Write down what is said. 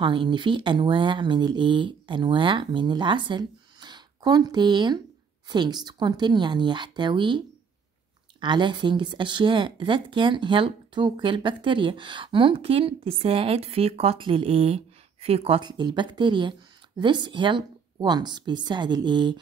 Honey، إن في أنواع من الإيه؟ أنواع من العسل. Contain things، contain يعني يحتوي على things أشياء that can help to kill bacteria، ممكن تساعد في قتل الإيه؟ في قتل البكتيريا. This help ones بيساعد الإيه؟